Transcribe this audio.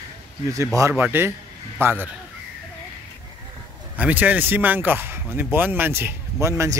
यो चाहिँ भरभटे बाँदर। हामी चाहिँ अहिले सीमाङ्क भने वन मान्छे।